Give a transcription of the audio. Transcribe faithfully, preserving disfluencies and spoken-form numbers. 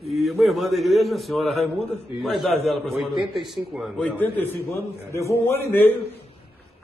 E uma irmã da igreja, a senhora Raimunda, qual a idade dela aproximadamente? oitenta e cinco anos. oitenta e cinco anos. É. Levou um ano e meio.